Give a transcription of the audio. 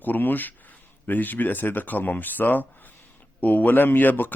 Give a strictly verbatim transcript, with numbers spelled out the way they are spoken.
Kurumuş ve hiçbir eseri de kalmamışsa o velem yebqa.